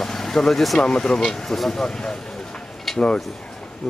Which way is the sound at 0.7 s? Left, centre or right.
Centre.